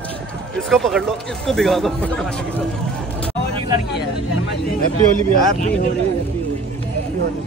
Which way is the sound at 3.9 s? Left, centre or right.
Left.